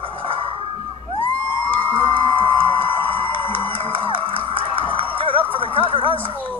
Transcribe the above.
Give it up for the Concord High School.